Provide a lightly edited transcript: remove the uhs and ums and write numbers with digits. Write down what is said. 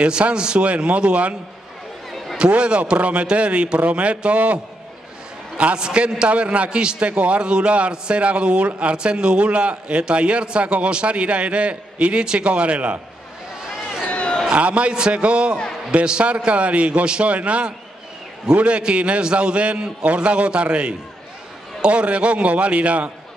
Esan zuen moduan, puedo prometer y prometo, azken tabernak ixteko ardura hartzen dugula eta Aiartzako gosarira ere iritsiko garela. Amaitzeko besarkadarik goxoena gurekin ez dauden ordagotarrei. Hor egongo balira.